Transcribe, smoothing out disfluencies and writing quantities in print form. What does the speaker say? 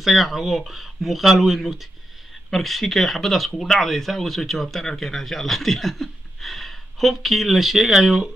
Isagaa xogoo muuqaal weyn mogti. Marka CK xabadaas kugu dhacday saa uga soo jawaabtaan arkayna insha Allah. Hubkii la sheegayo.